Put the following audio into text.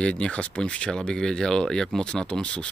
Jedněch aspoň včel, abych věděl, jak moc na tom jsou.